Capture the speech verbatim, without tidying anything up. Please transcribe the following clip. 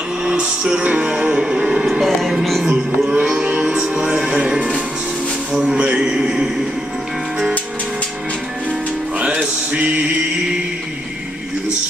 Consider all the worlds thy hands have made. I see the